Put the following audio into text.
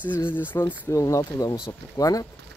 Звезди, слънцето и луната да му се покланят.